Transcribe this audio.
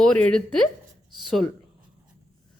ஓர் எழுத்து சொல்.